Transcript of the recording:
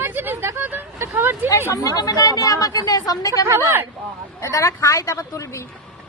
জিনিস দেখাও তো, এটা খাবার জিনিস। সামনে ক্যামেরায় নে, আমাকে নে সামনে ক্যামেরায়। তারা খাই, তারপর তুলবি।